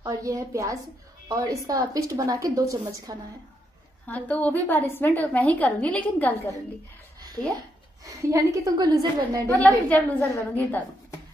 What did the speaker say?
और ये है प्याज, और इसका पेस्ट बना के 2 चम्मच खाना है। हाँ, तो वो भी पनिशमेंट मैं ही करूंगी, लेकिन कल करूंगी, ठीक है? यानी कि तुमको लूजर बनना है। मतलब जब लूजर बनूंगी तब।